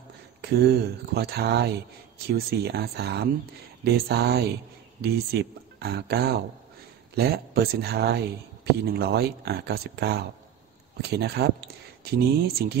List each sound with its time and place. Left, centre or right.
0.4 s speech: right